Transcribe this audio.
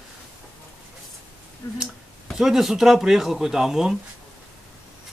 Сегодня с утра приехал какой-то ОМОН.